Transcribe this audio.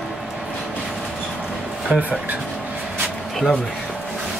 Perfect. Lovely.